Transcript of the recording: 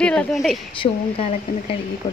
ഷൂവും കാലൊക്കെ ഒന്ന് കഴുകി.